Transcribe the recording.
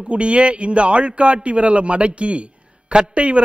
கூடிய இந்த ஆள்காட்டி விரலை மடக்கி கட்டை விரல்.